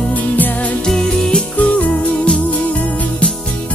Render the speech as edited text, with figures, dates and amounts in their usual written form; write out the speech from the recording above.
Diriku.